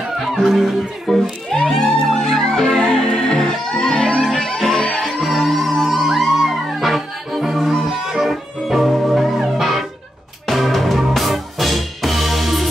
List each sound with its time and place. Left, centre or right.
0.2 s speech: centre
1.5 s music: centre
4.9 s music: centre